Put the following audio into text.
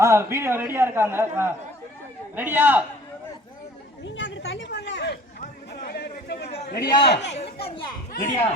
Video ரெடியா இருக்காங்க. ரெடியா? ரெடியா? ரெடியா?